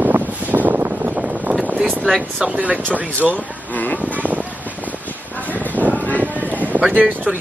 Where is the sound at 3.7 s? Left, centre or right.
Left.